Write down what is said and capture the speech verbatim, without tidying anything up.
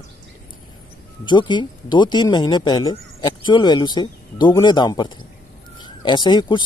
जो कि दो तीन महीने पहले एक्चुअल वैल्यू से दोगुने दाम पर थे। ऐसे ही कुछ।